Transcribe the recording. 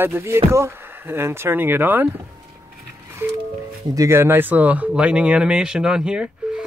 The vehicle and turning it on. You do get a nice little lightning animation on here.